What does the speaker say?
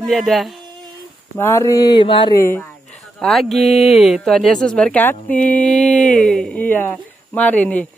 Ini ada. Mari, mari. Pagi, Tuhan Yesus berkati. Iya, mari nih.